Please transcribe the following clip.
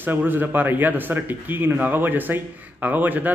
ورځو دپاره یا د سره ټیک کېږي، نو هغه وجه څه؟ هغه وجه دا.